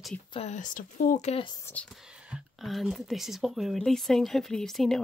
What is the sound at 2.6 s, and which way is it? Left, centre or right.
Speech, centre.